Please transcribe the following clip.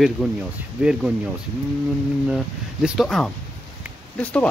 Vergognosi, vergognosi. The Stop.